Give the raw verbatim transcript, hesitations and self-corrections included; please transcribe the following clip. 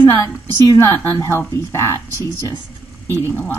Not she's not unhealthy fat. She's just eating a lot.